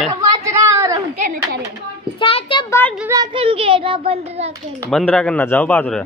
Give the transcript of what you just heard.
बाजरा और हम कहने चाह रहे। चाचा बंदरा कन गेरा, बंदरा कन। बंदरा कन ना जाओ बाजरा।